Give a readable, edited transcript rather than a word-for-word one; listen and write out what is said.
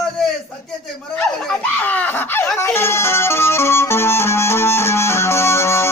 சத்தியத்தை மறவாதே.